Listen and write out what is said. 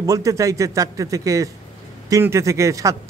বলতে চাইছে 4টে থেকে 3টে থেকে 7।